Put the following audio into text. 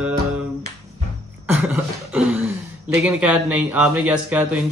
लेकिन खैर नहीं, आपने यस कहा तो।